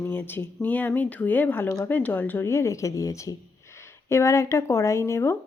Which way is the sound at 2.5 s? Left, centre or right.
Left.